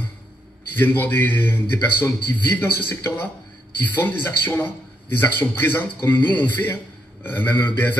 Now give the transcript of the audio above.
Qui viennent voir des personnes qui vivent dans ce secteur-là, qui font des actions là, des actions présentes, comme nous on fait, hein. Même BFM.